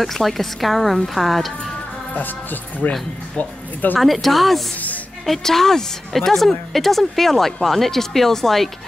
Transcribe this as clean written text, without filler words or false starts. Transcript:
Looks like a scouring pad. That's just grim. What it doesn't. And it does. Nice. It does. It doesn't. It doesn't feel like one. It just feels like.